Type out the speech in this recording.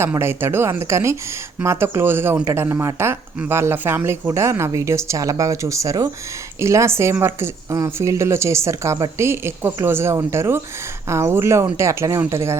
తమ్ముడు అవుతాడు. అందుకని మాతో క్లోజ్గా ఉంటాడు అన్నమాట. వాళ్ళ ఫ్యామిలీ కూడా నా వీడియోస్ చాలా బాగా చూస్తారు. ఇలా సేమ్ వర్క్ ఫీల్డ్లో చేస్తారు కాబట్టి ఎక్కువ క్లోజ్గా ఉంటారు. ఊర్లో ఉంటే అట్లనే ఉంటుంది కదా.